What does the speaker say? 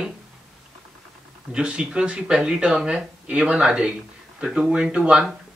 जो सीक्वेंस की पहली टर्म है a1 आ जाएगी, तो 2 into 1।